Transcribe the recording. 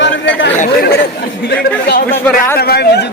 Pushparaj.